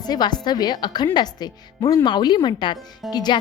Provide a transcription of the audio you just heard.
वास्तव्य अखंड असते. म्हणून माऊली म्हणतात की ज्या.